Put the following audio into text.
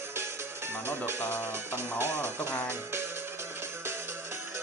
Mà nó được tăng máu là cấp 2.